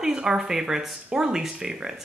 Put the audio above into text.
These are favorites or least favorites.